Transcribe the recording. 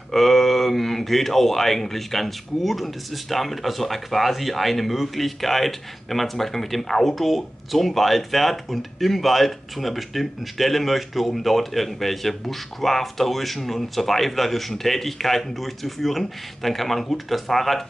Geht auch eigentlich ganz gut und es ist damit also quasi eine Möglichkeit, wenn man zum Beispiel mit dem Auto zum Wald fährt und im Wald zu einer bestimmten Stelle möchte, um dort irgendwelche bushcrafterischen und survivalerischen Tätigkeiten durchzuführen, dann kann man gut das Fahrrad